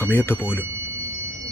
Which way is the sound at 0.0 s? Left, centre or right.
Left.